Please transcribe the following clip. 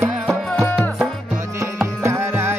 (no speech)